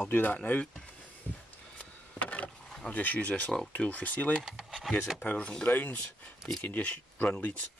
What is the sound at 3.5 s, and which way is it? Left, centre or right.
Speech, left.